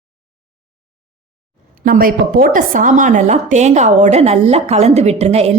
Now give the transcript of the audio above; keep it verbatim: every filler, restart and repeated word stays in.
நம்ம இப்போ போட்ட சாமானெல்லாம் தேங்காவோட நல்லா கலந்து விட்டுருங்க.